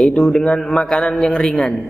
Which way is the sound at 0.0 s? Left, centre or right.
Centre.